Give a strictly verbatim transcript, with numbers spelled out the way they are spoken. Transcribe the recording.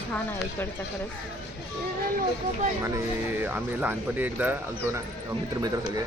छान आहे इकडचा खरंच. आणि आम्ही लहानपणी एकदा आलतो ना, मित्र मित्र सगळे.